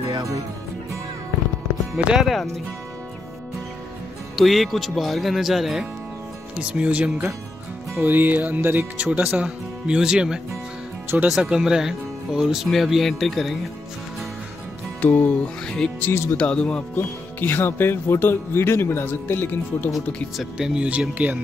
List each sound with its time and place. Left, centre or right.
2.0 s speech: centre
4.4 s speech: centre
6.5 s speech: centre
15.0 s speech: left
15.6 s speech: centre
16.0 s speech: left
16.3 s speech: centre
16.9 s speech: left
20.3 s speech: centre